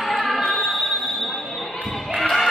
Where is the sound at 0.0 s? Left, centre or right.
Centre.